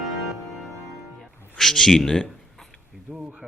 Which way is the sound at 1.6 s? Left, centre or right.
Centre.